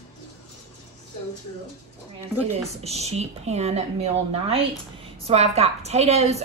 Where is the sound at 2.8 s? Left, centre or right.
Centre.